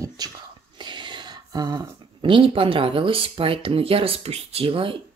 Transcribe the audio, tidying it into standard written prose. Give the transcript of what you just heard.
Ниточках. Мне не понравилось, поэтому я распустила.